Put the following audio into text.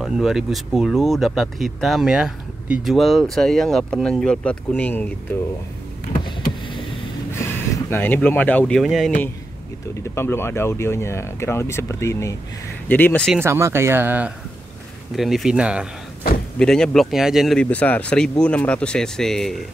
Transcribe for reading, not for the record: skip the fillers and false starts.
Tahun 2010 udah plat hitam ya. Dijual, saya nggak pernah jual plat kuning gitu. Nah, ini belum ada audionya ini gitu. Di depan belum ada audionya. Kurang lebih seperti ini. Jadi mesin sama kayak Grand Livina. Bedanya bloknya aja ini lebih besar, 1600 cc.